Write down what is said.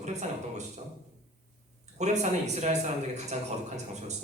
호렙산이 어떤 것이죠? 호렙산은 이스라엘 사람들에게 가장 거룩한 장소였습니다.